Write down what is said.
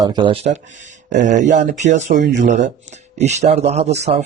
Arkadaşlar. Yani piyasa oyuncuları işler daha da.